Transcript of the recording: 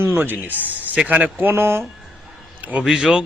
জিনিস, সেখানে কোনো অভিযোগ।